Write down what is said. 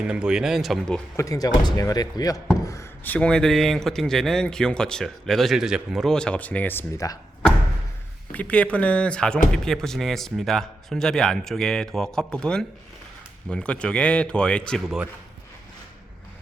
있는 부위는 전부 코팅 작업 진행을 했고요. 시공해드린 코팅제는 기온쿼츠 레더실드 제품으로 작업 진행했습니다. PPF는 4종 PPF 진행했습니다. 손잡이 안쪽에 도어 컷 부분, 문 끝쪽에 도어 엣지 부분.